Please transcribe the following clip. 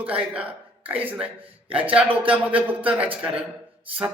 आहे का? काहीच नाही. याच्या डोक्यामध्ये फक्त राजकारण.